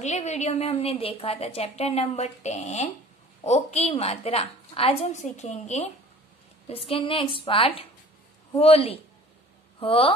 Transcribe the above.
अगले वीडियो में हमने देखा था चैप्टर नंबर 10 ओ की मात्रा। आज हम सीखेंगे उसके नेक्स्ट पार्ट होली। ह।